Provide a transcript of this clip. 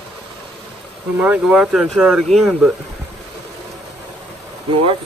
We might go out there and try it again, but we'll have to